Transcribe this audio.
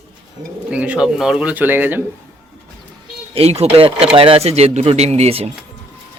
দেখুন সব নরগুলো চলে গেছে। এই খোপে একটা পায়রা আছে যে দুটো ডিম দিয়েছে।